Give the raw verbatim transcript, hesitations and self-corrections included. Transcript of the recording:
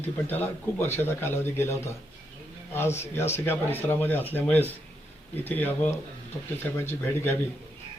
पण त्याला खूप वर्षाचा कालावधी गेला होता. आज या सगळ्या परिसरामध्ये असल्यामुळेच इथे यावं, थोपटे साहेबांची भेट घ्यावी.